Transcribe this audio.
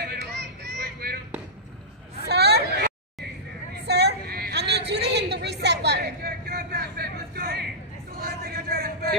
Sir, I need you to hit the reset button.